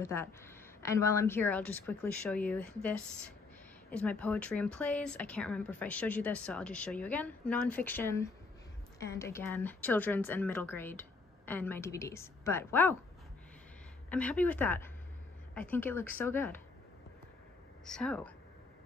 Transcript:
With that. And while I'm here, I'll just quickly show you. This is my poetry and plays. I can't remember if I showed you this, so I'll just show you again. Nonfiction, and again, children's and middle grade, and my DVDs. But wow, I'm happy with that. I think it looks so good. So.